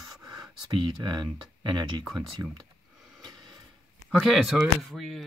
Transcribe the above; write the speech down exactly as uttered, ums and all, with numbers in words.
speed and energy consumed. Okay, so if we